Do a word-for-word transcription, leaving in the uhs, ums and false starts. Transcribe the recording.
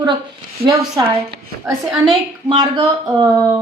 पूरक व्यवसाय असे अनेक मार्ग.